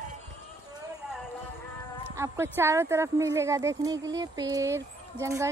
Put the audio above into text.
आपको चारों तरफ मिलेगा देखने के लिए पेड़, जंगल।